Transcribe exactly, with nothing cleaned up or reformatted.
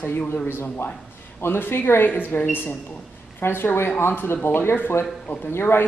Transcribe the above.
Tell you the reason why. On the figure eight, it's very simple. Transfer weight onto the ball of your foot, open your right.